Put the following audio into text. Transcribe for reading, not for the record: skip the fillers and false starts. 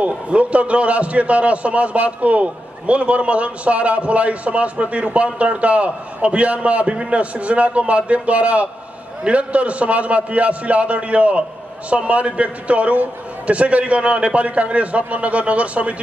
लोकतन्त्र, राष्ट्रियता र समाजवादको मूल मर्म अनुसार आफूलाई समाजप्रति रूपान्तरणका अभियानमा विभिन्न सिर्जनाको माध्यमद्वारा निरन्तर समाजमा क्रियाशील आदरणीय सम्मानित व्यक्तित्वहरू, त्यसै गरिकन नेपाली काङ्ग्रेस रत्ननगर नगर समिति।